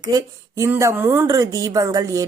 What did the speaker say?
இந்த 3 தீபங்கள்.